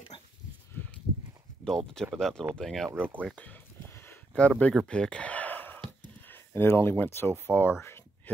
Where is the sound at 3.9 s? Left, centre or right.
Left.